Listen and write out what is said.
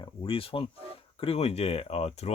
우리 손 그리고 이제.